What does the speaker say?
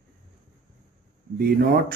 B not.